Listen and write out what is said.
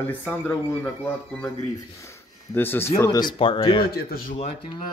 Палисандровую накладку на грифе. This is for this part right here. Делать это желательно.